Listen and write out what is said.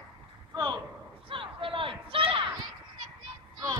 Strzelaj! Strzelaj!